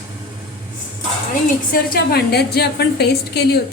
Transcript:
आणि मिक्सरच्या भांड्यात जे आपण पेस्ट केली होती.